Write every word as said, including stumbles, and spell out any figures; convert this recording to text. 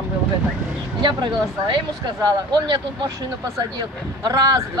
Был в этом. Я проголосовала, я ему сказала, он меня тут в машину посадил. Раз, два.